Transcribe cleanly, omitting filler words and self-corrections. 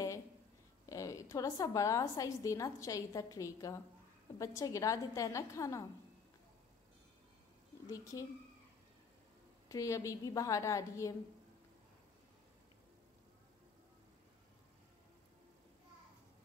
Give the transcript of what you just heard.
थोड़ा सा बड़ा साइज देना चाहिए था ट्रे का, बच्चा गिरा देता है ना खाना। देखिए ट्रे अभी भी बाहर आ रही है।